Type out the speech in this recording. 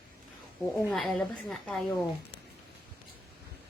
Oo nga, lalabas nga tayo.